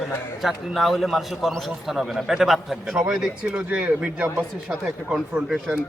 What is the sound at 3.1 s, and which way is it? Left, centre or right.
Speech, centre.